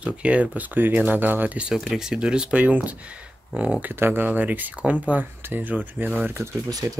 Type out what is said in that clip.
Tokie ir paskui vieną galą tiesiog reiks į duris pajungt, o kitą galą reiks į kompą. Tai žodžiu, vienoj ar kitoj pusėj.